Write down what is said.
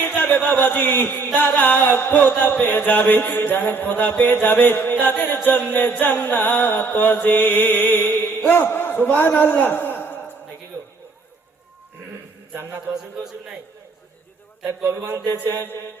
যাবে বাবাজি, তারা খোদা পেয়ে যাবে। যারা খোদা পেয়ে যাবে তাদের জন্য জান্নাত ওয়াজিব। সুবহানাল্লাহ। নাকি গো? জান্নাত ওয়াজিব ওয়াজিব নাই? তাই কবি বলতেছেন।